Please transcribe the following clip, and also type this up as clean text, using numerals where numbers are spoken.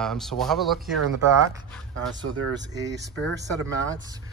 So we'll have a look here in the back. So there's a spare set of mats.